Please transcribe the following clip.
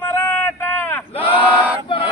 Maratha.